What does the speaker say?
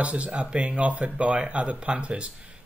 Prices are being offered by other punters.